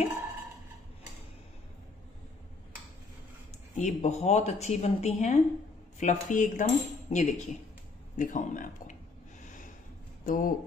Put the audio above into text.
ये बहुत अच्छी बनती हैं, फ्लफी एकदम। ये देखिए, दिखाऊं मैं आपको। तो।